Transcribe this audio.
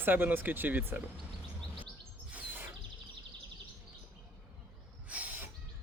Себе носки чи від себе?